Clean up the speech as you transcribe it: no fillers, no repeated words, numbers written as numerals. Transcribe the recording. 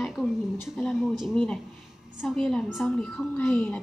Hãy cùng nhìn một chút cái làn môi của chị My này. Sau khi làm xong thì không hề là.